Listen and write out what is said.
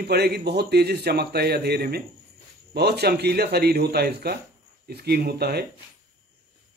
पड़ेगी बहुत तेजी से चमकता है अंधेरे में, बहुत चमकीला शरीर होता है इसका, स्किन होता है।